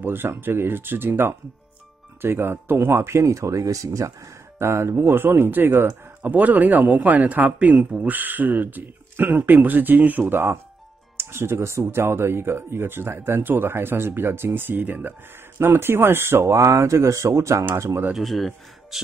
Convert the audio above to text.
脖子上，这个也是致敬到这个动画片里头的一个形象。如果说你这个啊，不过这个灵长模块呢，它并不是金属的啊，是这个塑胶的一个质态，但做的还算是比较精细一点的。那么替换手啊，这个手掌啊什么的，就是。